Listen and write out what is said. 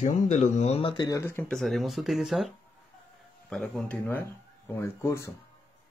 De los nuevos materiales que empezaremos a utilizar para continuar con el curso.